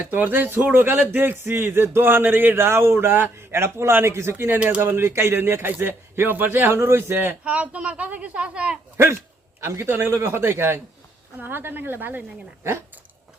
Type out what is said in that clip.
তোর যে ছোট কালে দেখছি যে দোহানের এটা ওটা এটা পোলানে কিছু কিনে নিয়ে যাবেন, কাইরে নিয়ে খাইছে, সেই অভ্যাসে এখনো রইছে। হ্যাঁ, তোমার কাছে কিছু আছে? হের, আমি কি তো অনেক লোকে হতাই খাই। আমার হাতে না খেলে ভালোই লাগে না। হ্যাঁ।